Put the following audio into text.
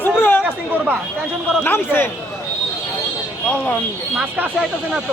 Catching করবা, tension করো। নামছে। মাছ কাছে আইতাছে না তো।